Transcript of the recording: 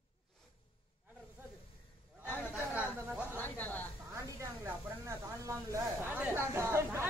தாண்டிட்டாங்களே, அப்புறம் என்ன தாண்டலாம்ல?